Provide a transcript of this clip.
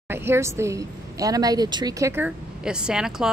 Right, here's the animated Treekicker. It's Santa Claus.